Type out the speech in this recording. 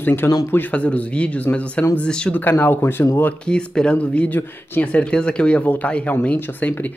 Em que eu não pude fazer os vídeos, mas você não desistiu do canal, continuou aqui esperando o vídeo, tinha certeza que eu ia voltar e realmente eu sempre